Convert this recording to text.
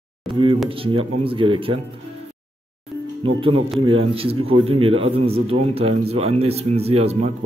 Büyü için yapmamız gereken nokta nokta, yani çizgi koyduğum yere adınızı, doğum tarihinizi ve anne isminizi yazmak.